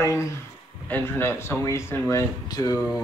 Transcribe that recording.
Internet, so Ethan went to